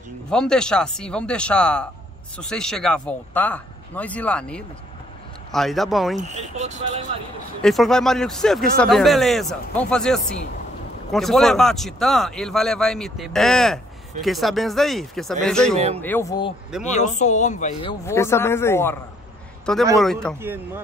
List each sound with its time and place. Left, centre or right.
0.3 s speech: centre
6.1 s speech: right
7.6 s speech: centre
16.8 s speech: left
18.0 s a man's voice: centre
20.3 s speech: centre